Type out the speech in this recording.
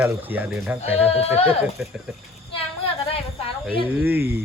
ลูกเสียเดินทางไกล เออยางเมื่อก็ได้ภาษาโรงเรียน เอ้ย